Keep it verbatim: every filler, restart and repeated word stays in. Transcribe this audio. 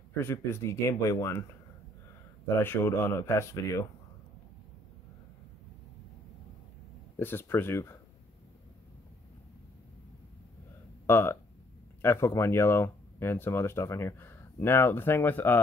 Prizoop is the Game Boy one that I showed on a past video. This is Prizoop. Uh, I have Pokemon Yellow and some other stuff in here. Now, the thing with uh,